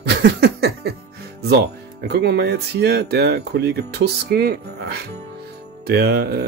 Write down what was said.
So, dann gucken wir mal jetzt hier. Der Kollege Tusken, ach, der